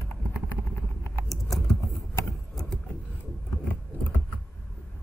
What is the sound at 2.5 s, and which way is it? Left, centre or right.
Vehicle, centre.